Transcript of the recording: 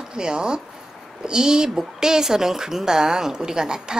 하고요. 이 목대에서는 금방 우리가